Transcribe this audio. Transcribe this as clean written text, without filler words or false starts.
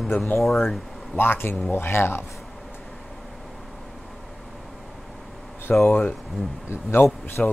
the more locking we'll have. So nope. So